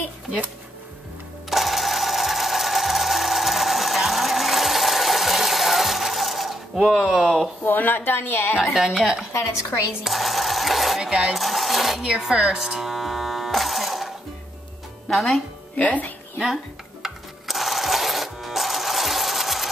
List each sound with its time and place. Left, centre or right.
1.5 s sewing machine: centre
7.6 s a woman's voice: left
8.7 s speech: centre
10.0 s sewing machine: centre
11.0 s speech: centre
11.3 s speech: centre
12.1 s electric shaver: centre
15.0 s speech: centre
15.7 s speech: left
17.0 s a sound: centre